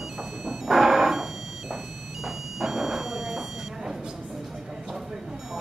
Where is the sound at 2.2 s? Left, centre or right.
Centre.